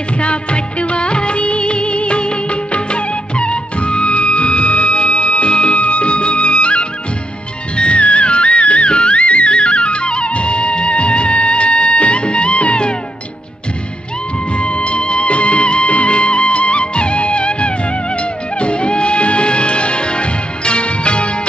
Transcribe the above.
सा पटवारी।